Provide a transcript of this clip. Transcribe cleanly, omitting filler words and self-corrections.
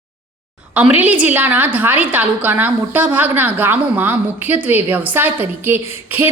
અમરેલી જિલ્લાના ધારી તાલુકાના મોટાભાગના ગામોમાં મુખ્યત્વે વ્યવસાય તરીકે ખેતી.